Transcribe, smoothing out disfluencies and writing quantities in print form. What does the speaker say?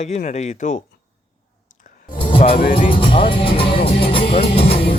ನಡೆಯಿತು. ಕಾವೇರಿ ಆರತಿಯನ್ನು ಕಣ್ಣು.